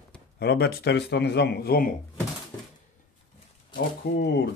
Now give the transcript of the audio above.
Robert, cztery strony złomu. O kurde.